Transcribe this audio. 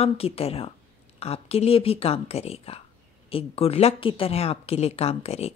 की तरह आपके लिए भी काम करेगा, एक गुड लक की तरह आपके लिए काम करेगा।